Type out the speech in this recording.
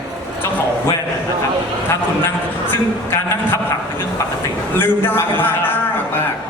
เจ้าของแว่นนะครับ ถ้าคุณนั่งซึ่งการนั่งทับผักเป็นเรื่องปกติ ลืมได้พลาดได้ มาก